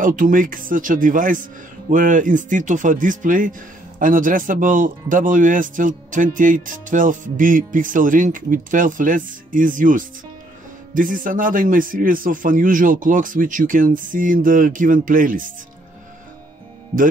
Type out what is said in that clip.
How to make such a device where instead of a display, an addressable WS2812B pixel ring with 12 LEDs is used. This is another in my series of unusual clocks which you can see in the given playlist. The